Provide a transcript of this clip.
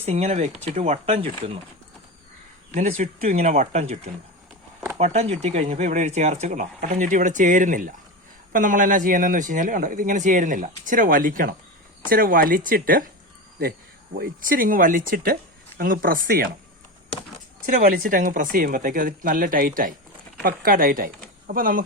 ഇങ്ങനെ വെച്ചിട്ട് വട്ടം ചുറ്റുന്നു. ഇതിന്റെ ചുറ്റും ഇങ്ങനെ വട്ടം ചുറ്റുന്നു. വട്ടം ചുറ്റി കഴിഞ്ഞപ്പോൾ ഇവിടെ ഒരു ചേർച്ച കണ്ടോ, വട്ടം ചുറ്റി ഇവിടെ ചേരുന്നില്ല. അപ്പം നമ്മൾ എന്നാ ചെയ്യുന്നതെന്ന് വെച്ച് കഴിഞ്ഞാൽ കണ്ടോ, ഇതിങ്ങനെ ചേരുന്നില്ല. ഇച്ചിരി വലിക്കണം. ഇച്ചിരി വലിച്ചിട്ട് ഇച്ചിരി ഇങ്ങ് വലിച്ചിട്ട് അങ്ങ് പ്രസ് ചെയ്യണം. ഇച്ചിരി വലിച്ചിട്ട് അങ്ങ് പ്രസ് ചെയ്യുമ്പോഴത്തേക്ക് അത് നല്ല ടൈറ്റായി, പക്കാ ടൈറ്റായി. അപ്പോൾ നമുക്ക്